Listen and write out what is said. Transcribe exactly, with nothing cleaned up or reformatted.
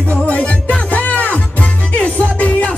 Oi, canta! E só dia.